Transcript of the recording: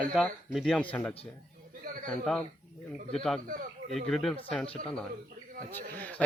এটা medium sand আছে, এখানটা যেটা এ গ্রেডের স্যান্ড সেটা নয়। আচ্ছা।